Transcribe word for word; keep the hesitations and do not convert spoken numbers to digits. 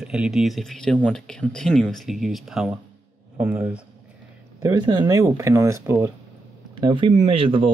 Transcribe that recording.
L E Ds if you don't want to continuously use power from those. There is an enable pin on this board. Now if we measure the voltage